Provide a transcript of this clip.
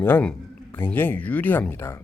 굉장히 유리합니다.